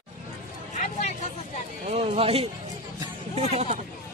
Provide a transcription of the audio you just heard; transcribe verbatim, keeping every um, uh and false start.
ओ भाई।